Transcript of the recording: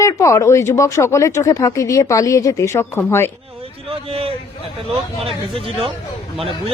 পর ওই যুবক সকলের চোখে ফাঁকি দিয়ে পালিয়ে যেতে সক্ষম হয়। হয়েছিল যে একটা লোক মানে ভেসেছিল, মানে বুঝে।